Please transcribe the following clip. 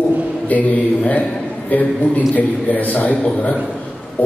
Deneyime ve bu niteliklere sahip olarak.